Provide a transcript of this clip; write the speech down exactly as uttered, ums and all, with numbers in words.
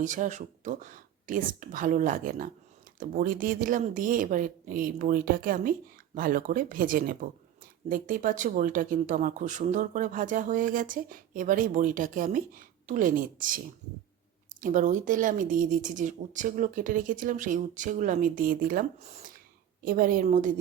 ছাড়া শুক্তো টেস্ট ভালো লাগে না। তো বড়ি দিয়ে দিলাম, দিয়ে এবারে এই বড়িটাকে আমি ভালো করে ভেজে নেব। দেখতেই পাচ্ছ বড়িটা কিন্তু আমার খুব সুন্দর করে ভাজা হয়ে গেছে। এবার এই বড়িটাকে আমি তুলে নিচ্ছি। এবার ওই তেলে আমি দিয়ে দিচ্ছি যে উচ্ছেগুলো কেটে রেখেছিলাম, সেই উচ্ছেগুলো আমি দিয়ে দিলাম। এবার এর মধ্যে।